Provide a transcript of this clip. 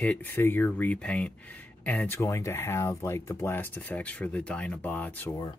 Kit figure repaint, and it's going to have like the blast effects for the Dinobots or